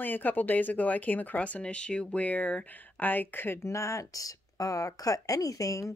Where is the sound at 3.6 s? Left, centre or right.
Left.